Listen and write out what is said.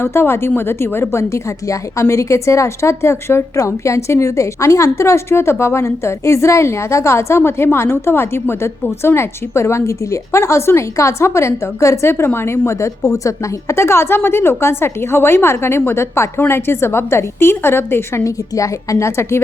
मानवतावादी मदतीवर बंदी घातली आहे. अमेरिकेचे राष्ट्राध्यक्ष ट्रम्प यांचे निर्देश आणि आंतरराष्ट्रीय दबावानंतर इस्रायलने आता गाझामध्ये मानवतावादी मदत पोहोचवण्याची परवानगी दिली आहे. पण अजूनही गाझापर्यंत गरजेप्रमाणे मदत पोहोचत नाही. आता गाझामधील लोकांसाठी हवाई मार्गाने मदत पाठवण्याची जबाबदारी 3 अरब देशांनी घेतली आहे. अन्नासाठी.